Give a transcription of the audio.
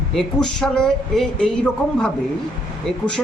21 সালে এইরকমভাবেই 21-এ।